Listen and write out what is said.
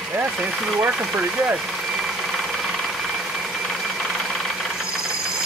Yeah, seems to be working pretty good.